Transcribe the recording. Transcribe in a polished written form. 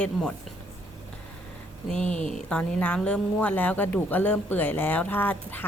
หมด นี่ตอนนี้น้ำเริ่มงวดแล้วกระดูกก็เริ่มเปื่อยแล้วถ้าจะ